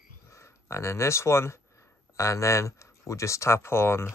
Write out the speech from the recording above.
And then this one, and then we'll just tap on.